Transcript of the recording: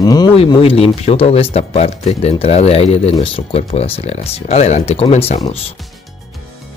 Muy muy limpio toda esta parte de entrada de aire de nuestro cuerpo de aceleración. Adelante, comenzamos.